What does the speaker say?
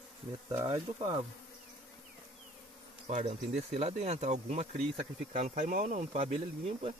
Metade do favo. O arame tem que descer lá dentro. Alguma cria sacrificar não faz mal não. A abelha limpa.